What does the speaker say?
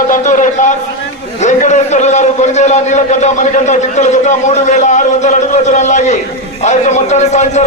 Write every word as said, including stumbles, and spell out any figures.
దంటూరైన వెంకటేశ్వర్లు గారు, కొణిదెల, నీలకంఠ, మణికంఠ గిత్తల జత మూడు వేల ఆరు వందల అడుగుల దూరం లాగి ఆ యొక్క మొత్తాన్ని సాధించారు.